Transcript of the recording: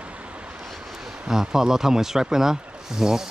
เพราะเราทำเหมือน striper นะ หัว